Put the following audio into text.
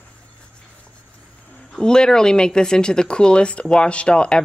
Literally make this into the coolest wash doll ever.